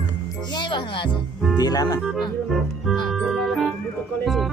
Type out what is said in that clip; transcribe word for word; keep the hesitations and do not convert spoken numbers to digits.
यहीँ बस्नु भएको छ? बेलामा। अँ। मुटु कलेजो।